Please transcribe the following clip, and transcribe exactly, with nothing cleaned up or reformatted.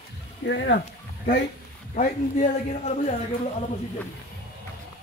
Kaya na, kahit, kahit hindi nalagyan ng kalamansi, lalagyan mo ng kalamansi dyan.